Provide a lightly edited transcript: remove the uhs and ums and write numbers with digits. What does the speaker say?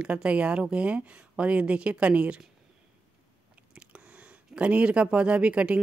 कर तैयार हो गए हैं। और ये देखिए कनेर का पौधा भी कटिंग।